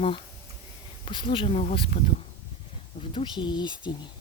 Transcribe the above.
Послужимо Господу в духі і істині.